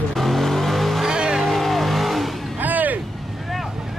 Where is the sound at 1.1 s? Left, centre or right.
Centre.